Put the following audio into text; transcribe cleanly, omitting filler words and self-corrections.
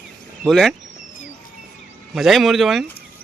બોલે, મજા આવી મોર જોવાની?